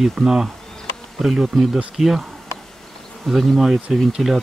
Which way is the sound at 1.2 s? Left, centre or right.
Centre.